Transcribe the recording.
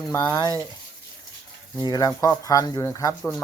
ไม้ มีกำลังเพาะพันธุ์อยู่นะครับต้น